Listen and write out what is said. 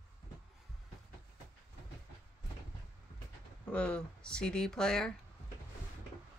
A little CD player.